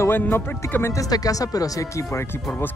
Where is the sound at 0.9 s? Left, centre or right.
Left.